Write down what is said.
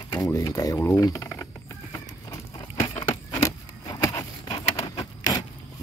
Con liền kèo luôn.